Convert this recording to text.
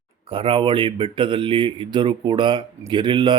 ಕರಾವಳಿ ಬೆಟ್ಟದಲ್ಲಿ ಇದ್ದರೂ ಕೂಡ ಗೆರಿಲ್ಲಾ.